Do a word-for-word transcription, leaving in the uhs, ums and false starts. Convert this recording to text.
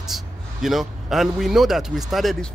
You know, and we know that we started this.